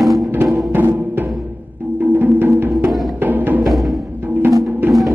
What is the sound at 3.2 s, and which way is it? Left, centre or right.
Music, right.